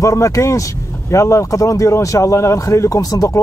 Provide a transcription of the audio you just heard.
ما كاينش، يلا نقدروا نديروا ان شاء الله. أنا غنخلي لكم صندوق.